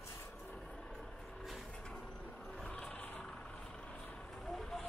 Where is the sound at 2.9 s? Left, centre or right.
Left.